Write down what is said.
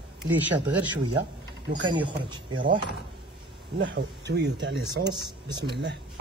اللي شاد غير شوية، لو كان يخرج يروح. نحو tuyau تاع l'essence، بسم الله.